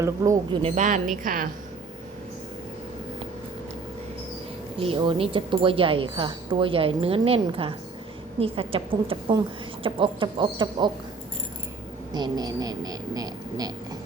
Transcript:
ลูกๆอยู่ในบ้านนี่ค่ะ ลีโอนี่จะตัวใหญ่ค่ะ ตัวใหญ่เนื้อแน่นค่ะ นี่ค่ะจับพุงจับพุงจับอกจับอกจับอก แน่แน่แน่แน่แน่แน่